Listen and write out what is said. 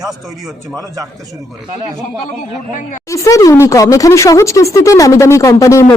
ইতিহাস তৈরি হচ্ছে, মানুষ জাগতে শুরু করেছে। এসআর ইউনিকম, এখানে সহজ কিস্তিতে নামিদামি কোম্পানির।